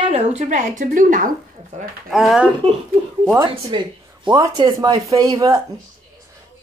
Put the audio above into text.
Yellow to red to blue now. What? What is my favourite?